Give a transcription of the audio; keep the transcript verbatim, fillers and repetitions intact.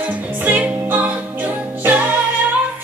Sleep on your.